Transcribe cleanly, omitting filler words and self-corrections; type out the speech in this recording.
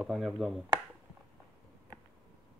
Latania w domu.